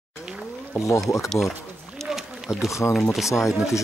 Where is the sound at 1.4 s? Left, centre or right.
Centre.